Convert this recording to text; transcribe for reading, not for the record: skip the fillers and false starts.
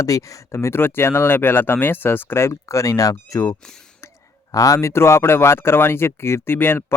નથી, તો મિત્રો, ચેનલને પહેલાં તમે સબસ્ક્રાઈબ કરી નાખજો. હા મિત્રો, આપણે વાત કરવાની છે કીર્તિબેન.